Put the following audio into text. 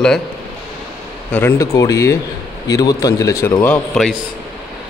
2,25,00,000 ரூபா ப்ரைஸ்.